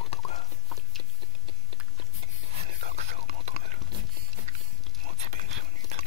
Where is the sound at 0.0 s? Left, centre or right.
Left.